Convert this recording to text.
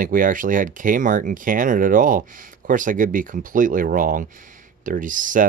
Think we actually had Kmart in Canada at all. Of course, I could be completely wrong. 37.